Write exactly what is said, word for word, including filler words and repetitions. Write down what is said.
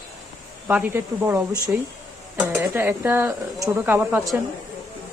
বাটিটা একটু বড় অবশ্যই। এটা একটা ছোট কাভার পাচ্ছেন।